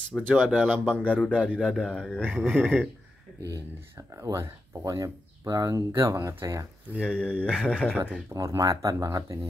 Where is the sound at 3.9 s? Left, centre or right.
Right.